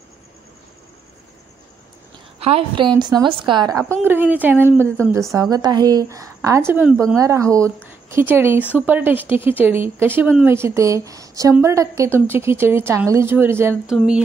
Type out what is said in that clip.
Hi friends, नमस्कार. आपण गृहिणी चॅनलमध्ये तुमचं स्वागत आहे. आज आपण बघणार आहोत खिचडी, सुपर टेस्टी खिचडी कशी बनवायची ते. 100% तुमची खिचडी चांगलीच होईल जर तुम्ही.